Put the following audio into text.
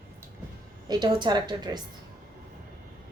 এটা হচ্ছে আর একটা ড্রেস।